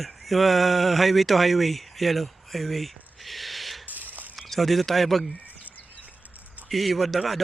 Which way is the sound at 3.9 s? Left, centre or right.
Right.